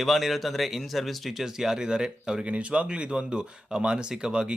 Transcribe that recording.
ಸೇವಾನಿರತ ಅಂದರೆ ಇನ್ service teachers ಯಾರಿದ್ದಾರೆ, ಅವರಿಗೆ ನಿಜವಾಗ್ಲೂ ಇದೊಂದು ಮಾನಸಿಕವಾಗಿ.